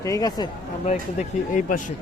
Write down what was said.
ঠিক আছে, আমরা একটু দেখি এই পাশে।